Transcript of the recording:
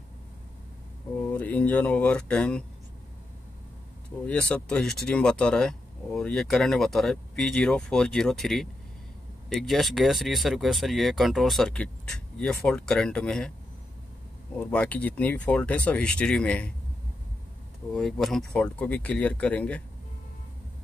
और engine over time, तो ये सब तो हिस्ट्री में बता रहा है। और ये करंट में बता रहा है P0403 exhaust gas recirculation, ये कंट्रोल सर्किट, ये फॉल्ट करंट में है। और बाकी जितनी भी फॉल्ट है सब हिस्ट्री में है। तो एक बार हम फॉल्ट को भी क्लियर करेंगे।